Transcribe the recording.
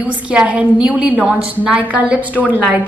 Use किया है newly launch Nykaa Lips Don't Lie.